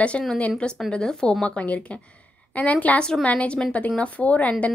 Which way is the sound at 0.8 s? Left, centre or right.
Centre.